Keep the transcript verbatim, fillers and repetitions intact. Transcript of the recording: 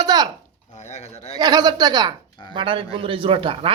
হাজার। হ্যাঁ, এক হাজার। এক হাজার টাকা বাটার রেট বন্ধুরা এই জোড়াটা।